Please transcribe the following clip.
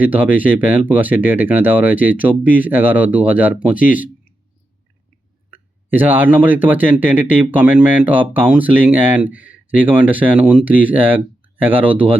হবে, সেই প্যানেল প্রকাশের ডেট এখানে দেওয়া রয়েছে 24/11/2025। এছাড়া 8 নম্বর দেখতে পাচ্ছেন tentative commencement of counselling and recommendation 29/11।